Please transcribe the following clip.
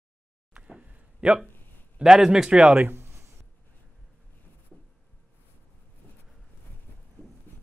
Yep, that is mixed reality.